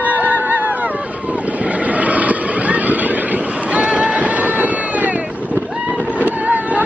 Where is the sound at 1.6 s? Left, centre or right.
Right.